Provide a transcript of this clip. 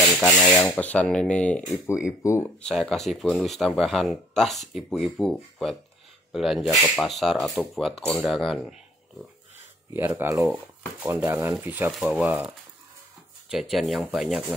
Dan karena yang pesan ini ibu-ibu, saya kasih bonus tambahan tas ibu-ibu buat belanja ke pasar atau buat kondangan. Tuh. Biar kalau kondangan bisa bawa jajan yang banyak.